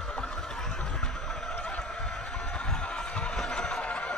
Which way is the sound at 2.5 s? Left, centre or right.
Left.